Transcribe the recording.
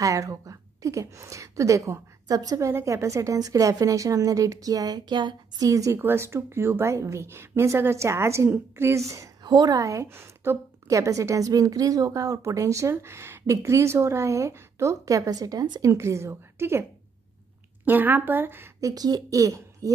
Higher होगा। ठीक है, तो देखो सबसे पहले कैपेसिटेंस की डेफिनेशन हमने रीड किया है क्या, C is equals to Q by V। Means अगर चार्ज इंक्रीज हो रहा है तो कैपेसिटेंस भी इंक्रीज होगा और पोटेंशियल डिक्रीज हो रहा है तो कैपेसिटेंस इंक्रीज होगा। ठीक है, यहाँ पर देखिए ए, ये।